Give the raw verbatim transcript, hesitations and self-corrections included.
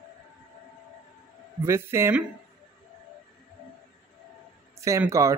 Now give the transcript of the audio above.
with same, same card.